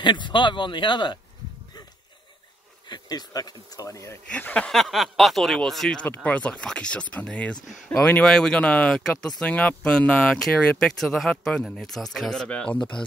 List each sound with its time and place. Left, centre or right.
0.0 s speech: left
2.9 s speech: left
4.3 s speech: centre
4.6 s speech: centre
6.0 s speech: left
7.6 s speech: centre
8.0 s speech: centre